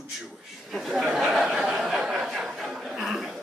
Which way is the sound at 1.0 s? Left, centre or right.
Centre.